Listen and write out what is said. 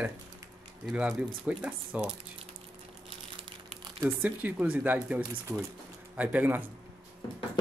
Ele vai abrir o biscoito da sorte. Eu sempre tive curiosidade de ter esse biscoito. Aí pega nas.